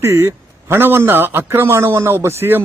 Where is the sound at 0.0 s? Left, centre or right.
Right.